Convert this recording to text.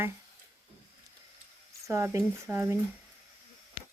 Soybean, soybean.